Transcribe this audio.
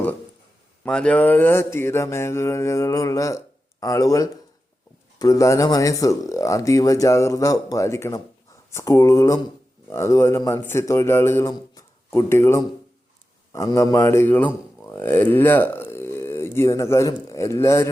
മലയോര തീരമേഖലകളുള്ള ആളുകൾ പ്രധാനമായും അതീവ ജാഗ്രത പാലിക്കണം. സ്കൂളുകളും അതുപോലെ മത്സ്യത്തൊഴിലാളികളും കുട്ടികളും അംഗൻവാടികളും എല്ലാ ജീവനക്കാരും എല്ലാവരും.